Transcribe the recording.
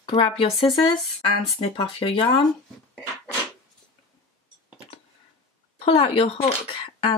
Grab your scissors and snip off your yarn. Pull out your hook and